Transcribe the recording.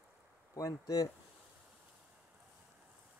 Puente.